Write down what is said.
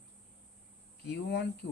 Q1 Q.